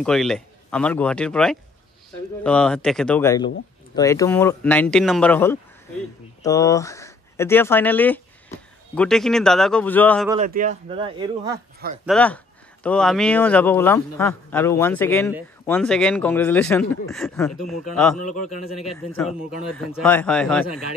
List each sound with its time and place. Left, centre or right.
0.0 s a man's voice: centre
10.4 s speech: right
12.1 s a man's voice: centre
20.0 s speech: centre